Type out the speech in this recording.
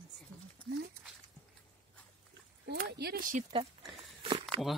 О, і решітка. О.